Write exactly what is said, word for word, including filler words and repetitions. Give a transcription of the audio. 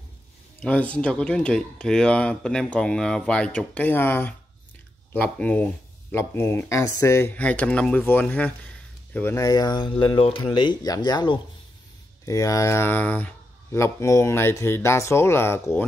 Rồi, xin chào cô chú anh chị. Thì uh, bên em còn uh, vài chục cái uh, lọc nguồn, lọc nguồn a xê hai trăm năm mươi vôn ha. Thì bữa nay uh, lên lô thanh lý giảm giá luôn. Thì uh, lọc nguồn này thì đa số là của